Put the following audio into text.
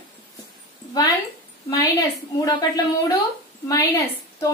1 minus 3 1 3 minus.